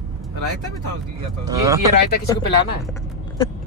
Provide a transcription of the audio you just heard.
रायता भी था लिया था। ये रायता किसी को पिलाना है?